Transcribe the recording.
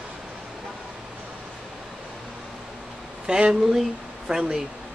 Family friendly.